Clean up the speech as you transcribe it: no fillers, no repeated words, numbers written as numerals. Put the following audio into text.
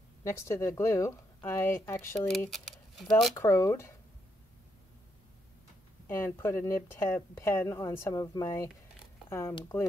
Next to the glue, I actually Velcroed and put a nib pen on some of my glue.